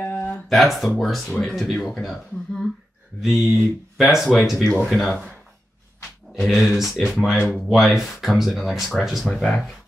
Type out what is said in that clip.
That's the worst way to be woken up. The best way to be woken up is if my wife comes in and like scratches my back.